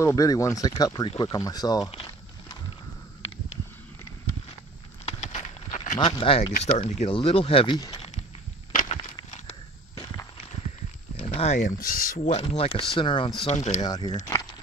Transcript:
Little bitty ones, they cut pretty quick on my saw. My bag is starting to get a little heavy, and I am sweating like a sinner on Sunday out here.